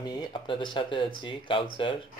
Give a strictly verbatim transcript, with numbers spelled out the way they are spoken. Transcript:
আমি আপনাদের সাথে আছি কাউসার।